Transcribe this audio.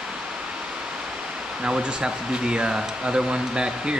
Now we'll just have to do the other one back here.